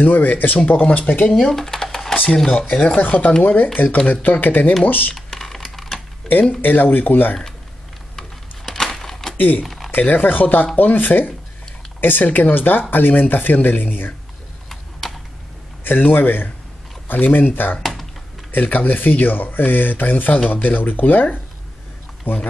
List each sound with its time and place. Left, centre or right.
0.0 s speech: left
1.3 s speech: centre
3.0 s speech: left
5.1 s computer keyboard: centre
6.6 s speech: left
8.6 s a sound: centre
9.4 s speech: left
14.7 s computer keyboard: centre
15.8 s speech: left
18.5 s speech: left